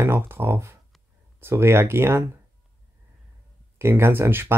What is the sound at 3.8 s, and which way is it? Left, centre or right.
Speech, right.